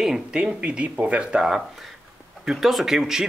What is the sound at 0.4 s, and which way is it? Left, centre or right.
Speech, centre.